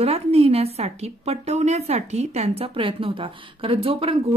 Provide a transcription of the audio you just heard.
नेण्यासाठी, पटवण्यासाठी त्यांचा प्रयत्न होता. कारण जोपर्यंत.